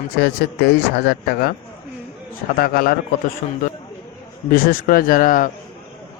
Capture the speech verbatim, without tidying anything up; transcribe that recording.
চেয়েছে তেইশ হাজার টাকা। সাদা কালার, কত সুন্দর। বিশেষ করে যারা।